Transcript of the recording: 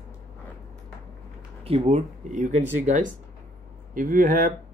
Keyboard, you can see guys, if you have